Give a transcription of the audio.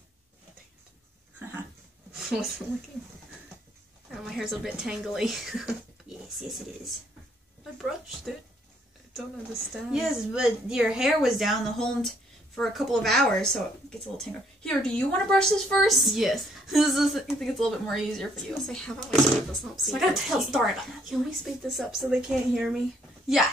I wasn't looking. Oh, my hair's a bit tangly. Yes, yes it is. I brushed it. I don't understand. Yes, but your hair was down the whole for a couple of hours, so it gets a little tangled. Here, do you want to brush this first? Yes. This is, I think it's a little bit more easier for you. I was gonna say, how about we speed this up so I gotta tell a story about that. Can we speed this up so they can't hear me? Yeah.